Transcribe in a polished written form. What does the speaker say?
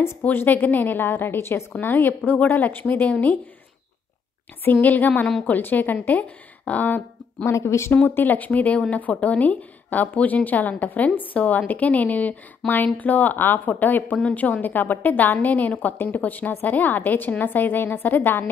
పూజ దగ్గర నేను ఇలా రెడీ చేసుకున్నాను. ఎప్పుడూ కూడా లక్ష్మీదేవిని సింగిల్గా మనం కొలిచే కంటే మనకి విష్ణుమూర్తి లక్ష్మీదేవి ఉన్న ఫోటోని పూజించాలంట ఫ్రెండ్స్. సో అందుకే నేను మా ఇంట్లో ఆ ఫోటో ఎప్పటి నుంచో ఉంది కాబట్టి దాన్నే నేను కొత్త ఇంటికి వచ్చినా సరే అదే చిన్న సైజ్ అయినా సరే దాన్నే.